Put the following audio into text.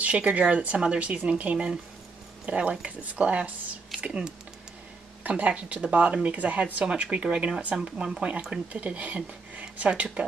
Shaker jar that some other seasoning came in that I like because it's glass. It's getting compacted to the bottom because I had so much Greek oregano at one point I couldn't fit it in. So I took